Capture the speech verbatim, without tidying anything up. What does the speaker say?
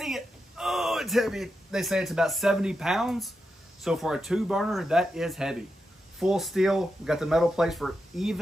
See it. Oh, it's heavy. They say it's about seventy pounds. So for a two burner, that is heavy. Full steel. We got the metal plates for even.